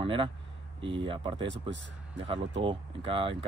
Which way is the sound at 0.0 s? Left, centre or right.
Centre.